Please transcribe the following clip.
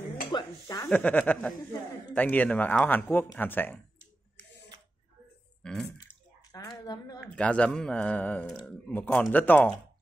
Quận chán. Thanh niên là mặc áo Hàn Quốc, Hàn Sẻng. Ừ. Cá giấm nữa. Cá giấm một con rất to.